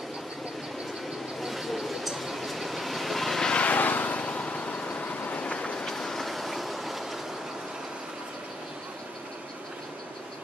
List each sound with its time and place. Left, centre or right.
1.4 s vehicle: centre
3.6 s vehicle: left
5.5 s vehicle: left
5.9 s train: centre